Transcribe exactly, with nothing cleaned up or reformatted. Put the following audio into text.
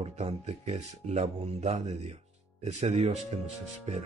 Importante que es la bondad de Dios, ese Dios que nos espera.